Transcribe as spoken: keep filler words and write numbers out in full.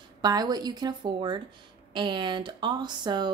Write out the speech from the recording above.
Buy what you can afford, and also